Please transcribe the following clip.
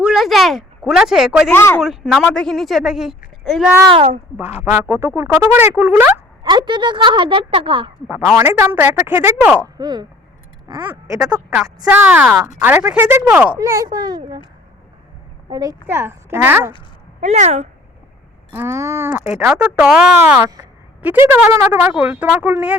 ফুল আছে। কুল আছে? কই দেখি। হ্যাঁ। কুল নামা দেখি, নিচে দেখি। নাও। বাবা, কত কুল! কত করে এই কুলগুলো? 100 টাকা, 1000 টাকা। বাবা, অনেক দাম তো। একটা খেয়ে দেখবো? হুম। এটা তো কাঁচা। আর একটা খেয়ে দেখবো? না, এখন আরেকটা। হ্যাঁ? নাও। এটাও তো টক। কিছুই তো ভালো না তোমার কুল। তোমার কুল নিয়ে।